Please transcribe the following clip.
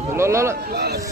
Lolos.